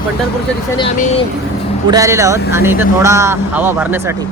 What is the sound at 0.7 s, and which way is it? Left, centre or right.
Speech, centre.